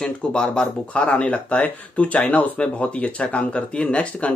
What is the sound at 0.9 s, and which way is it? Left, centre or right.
Speech, left.